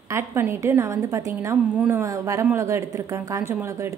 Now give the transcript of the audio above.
Add பண்ணிவிட்டு நான் வந்து பார்த்திங்கன்னா 3 வரமிளகா எடுத்திருக்கேன், காஞ்ச மிளகா.